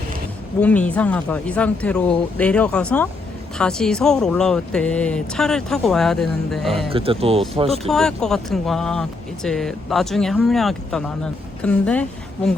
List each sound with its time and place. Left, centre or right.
0.6 s speech: centre
6.9 s speech: centre
7.9 s speech: centre